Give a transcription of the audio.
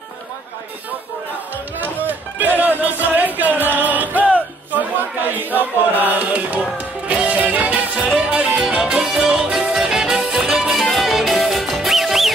Pero no saben carajo, soy huancaíno por algo. Échale, échale harina, punto. Échale, échale.